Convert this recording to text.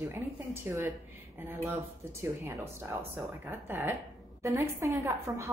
Do anything to it, and I love the two handle style, so I got that. The next thing I got from